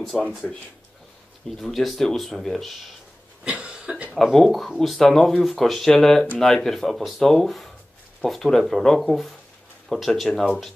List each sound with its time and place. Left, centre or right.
0.1 s speech: centre
1.6 s speech: centre
3.4 s cough: right
4.1 s speech: centre